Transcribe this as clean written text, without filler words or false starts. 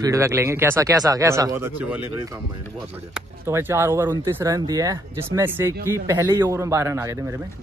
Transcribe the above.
Feedback लेंगे, कैसा कैसा कैसा? बहुत अच्छी बॉलिंग करी साम भाई ने, बहुत बढ़िया। तो भाई 4 ओवर 29 रन दिए हैं, जिसमें से कि पहले ही ओवर में 12 रन आ गए थे मेरे में।